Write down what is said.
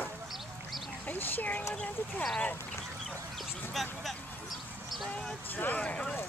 Are you sharing with Auntie Cat? Sharing a chair.